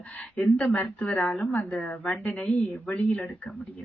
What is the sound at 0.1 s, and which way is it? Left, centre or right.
Speech, left.